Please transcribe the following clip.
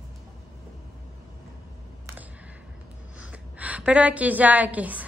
Pero X ya X.